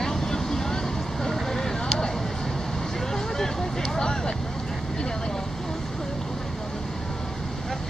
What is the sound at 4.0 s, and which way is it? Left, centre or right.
Vehicle, left.